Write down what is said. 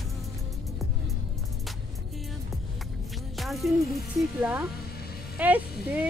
Dans une boutique là, SD.